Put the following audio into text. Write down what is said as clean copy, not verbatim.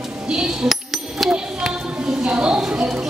Ӟеч ужамез, кырӟалом.